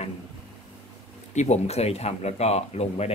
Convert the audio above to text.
ที่ผมเคยทำแล้วก็ลงไว้ใน